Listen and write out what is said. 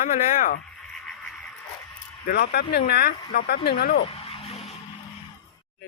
มาแล้ว เดี๋ยวรอแป๊บหนึ่งนะรอแป๊บหนึ่งนะลูก